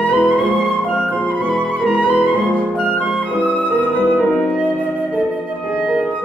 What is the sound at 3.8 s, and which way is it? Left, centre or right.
Music, right.